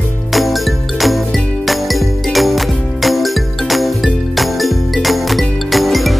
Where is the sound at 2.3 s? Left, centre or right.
Centre.